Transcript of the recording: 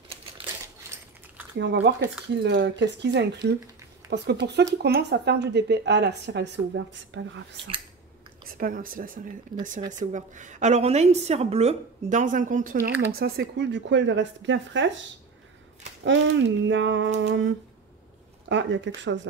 Et on va voir qu'est-ce qu'ils incluent. Parce que pour ceux qui commencent à faire du DP... Ah, la cire, elle s'est ouverte. C'est pas grave, ça. C'est pas grave si la cire, elle s'est ouverte. Alors, on a une cire bleue dans un contenant. Donc ça, c'est cool. Du coup, elle reste bien fraîche. On a... Ah, il y a quelque chose là.